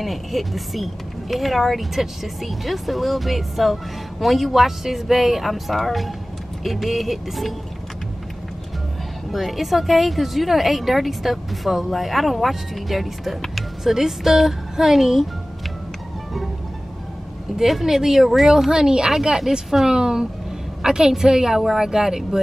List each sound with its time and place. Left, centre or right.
0.0 s speech: centre
9.3 s a woman's voice: centre
17.6 s speech: centre
18.7 s a woman's voice: centre
19.1 s speech: centre
19.9 s a woman's voice: centre